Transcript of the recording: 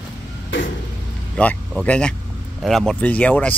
Rồi, ok nhé. Đây là một video đã.